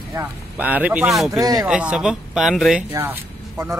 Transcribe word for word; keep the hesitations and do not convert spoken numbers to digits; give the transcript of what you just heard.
Ya. Pak Arif ini Pak mobilnya. Eh, siapa? Pak Andre. Ya. Ponorogo.